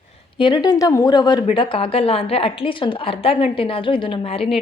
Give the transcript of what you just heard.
2ರಿಂದ 3 hour ಬಿಡೋಕ್ಕಾಗಲ್ಲ ಅಂದರೆ at least ಒಂದು ಅರ್ಧ ಗಂಟೆನಾದರೂ ಇದನ್ನು ಮ್ಯಾರಿನೇಟ್.